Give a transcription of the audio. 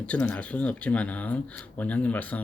저는 알 수는 없지만은 원장님 말씀.